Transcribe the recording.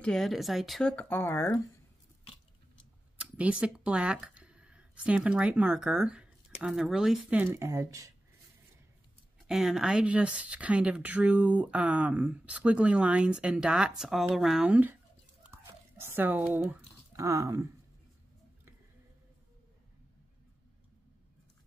Did is I took our basic black Stampin' Write marker on the really thin edge, and I just kind of drew squiggly lines and dots all around. So